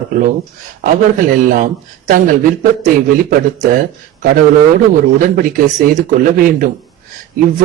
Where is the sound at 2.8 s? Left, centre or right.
Right.